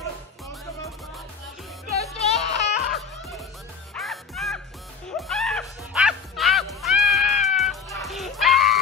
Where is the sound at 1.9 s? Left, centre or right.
Centre.